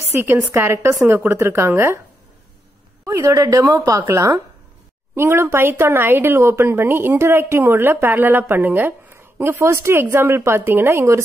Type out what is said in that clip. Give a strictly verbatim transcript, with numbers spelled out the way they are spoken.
Sequence characters இங்க கொடுத்திருக்காங்க. இதோட டெமோ பார்க்கலாம். நீங்களும் Python idle open பண்ணி இன்டராக்டிவ் மோட்ல பேரலா பண்ணுங்க. இங்க ஃபர்ஸ்ட் எக்ஸாம்பிள் பாத்தீங்கன்னா இங்க ஒரு